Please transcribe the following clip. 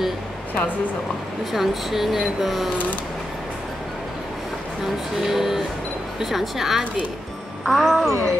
想吃什么？我想吃那个，我想吃阿给。啊。